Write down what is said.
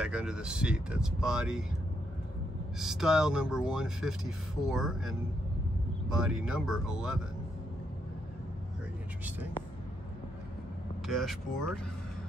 Under the seat, that's body style number 154 and body number 11. Very interesting. Dashboard.